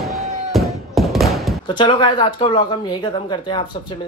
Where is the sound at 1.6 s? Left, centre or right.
Centre.